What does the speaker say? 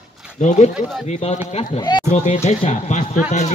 No good. Rebound ni Castro. Providencia. Pass to.